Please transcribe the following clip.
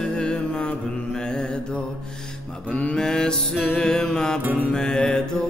Ma ben medor, ma ben mese, ma ben medor.